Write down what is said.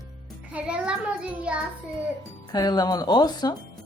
Karalama dünyası. Karalamalı olsun.